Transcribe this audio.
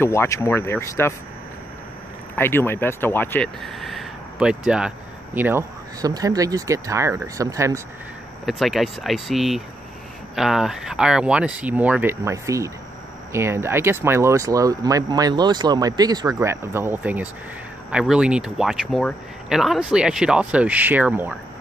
To watch more of their stuff. I do my best to watch it, but you know, sometimes I just get tired, or sometimes it's like I see, I want to see more of it in my feed. And I guess my lowest low, my biggest regret of the whole thing is I really need to watch more. And honestly, I should also share more.